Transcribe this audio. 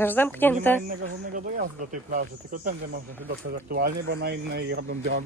Zamknięte. Nie ma innego żadnego dojazdu do tej plaży, tylko tędy można się dostać aktualnie, bo na innej robią drogę.